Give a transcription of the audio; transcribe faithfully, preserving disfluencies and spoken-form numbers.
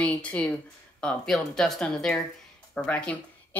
Me to uh, be able to dust under there or vacuum.